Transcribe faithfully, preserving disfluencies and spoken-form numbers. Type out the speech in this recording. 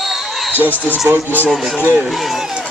Justice Burgess on the carry.